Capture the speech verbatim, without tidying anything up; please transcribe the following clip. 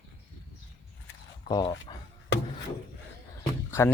ก็ คัน